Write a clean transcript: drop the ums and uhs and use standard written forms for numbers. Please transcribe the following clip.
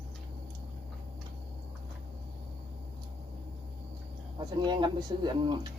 พาสะแงงกันไปซื้ออัน